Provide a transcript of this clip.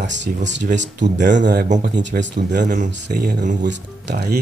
Se você estiver estudando, é bom pra quem estiver estudando, eu não sei, eu não vou escutar.